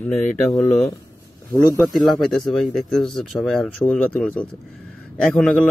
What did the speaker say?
আপনার এটা হলো হলুদ বাতি লাফাইতেছে ভাই, দেখতে পাচ্ছেন সবাই, আর সবুজ বাতিগুলো চলছে। এখন গেল।